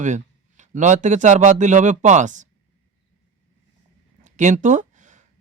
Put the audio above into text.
9 থেকে 4 বাদ দিলে হবে 5, কিন্তু।